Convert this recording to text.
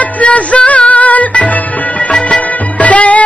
لزول.